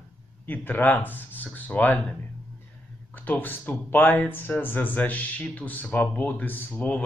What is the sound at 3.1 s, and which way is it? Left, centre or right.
A man's voice, left.